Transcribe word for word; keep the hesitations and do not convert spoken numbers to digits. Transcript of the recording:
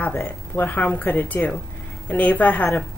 It. What harm could it do? And Ava had a